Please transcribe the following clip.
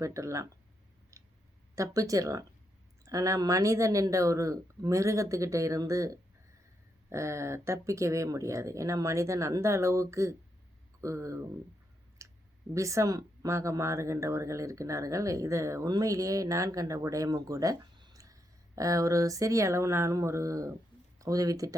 பெற்றுடலாம், தப்பிச்சிடலாம். ஆனால் மனிதன் என்ற ஒரு மிருகத்துக்கிட்ட இருந்து தப்பிக்கவே முடியாது. ஏன்னா மனிதன் அந்த அளவுக்கு விஷமாக மாறுகின்றவர்கள் இருக்கிறார்கள். இது உண்மையிலேயே நான் கண்ட விடயமும் கூட. ஒரு சிறிய அளவு நானும் ஒரு உதவி திட்டம்.